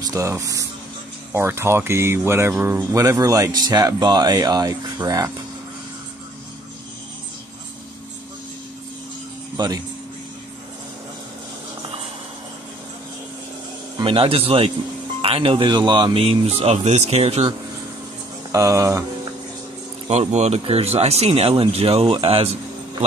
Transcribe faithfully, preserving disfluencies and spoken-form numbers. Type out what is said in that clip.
Stuff. Or talkie, whatever, whatever, like, chatbot A I crap. Buddy. I mean, I just, like, I know there's a lot of memes of this character. Uh, multiple other characters. I seen Ellen Joe as,